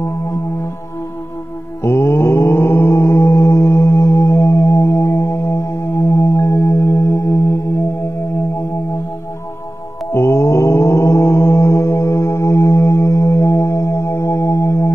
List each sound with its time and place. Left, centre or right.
1.8 s mantra: left
4.8 s music: left
5.9 s singing bowl: left
10.1 s mantra: left